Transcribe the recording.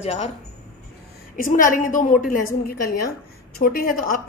Jar. इसमें डालेंगे 2 मोटी लहसुन की कलियां, छोटी हैं तो आप